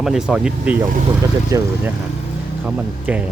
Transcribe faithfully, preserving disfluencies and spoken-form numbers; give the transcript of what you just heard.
มันในซอยนิดเดียวทุกคนก็จะเจอเนี่ยฮะข้าวมันแกง